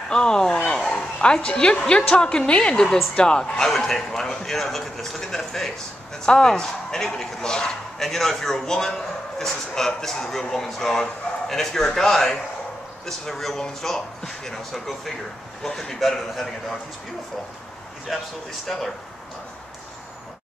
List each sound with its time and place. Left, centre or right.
0.1 s a man's voice: centre
18.1 s a man's voice: centre